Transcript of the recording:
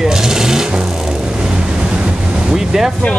We definitely.